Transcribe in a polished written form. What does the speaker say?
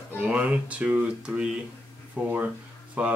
1, 2, 3, 4, 5.